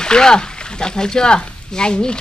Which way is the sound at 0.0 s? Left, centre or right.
Centre.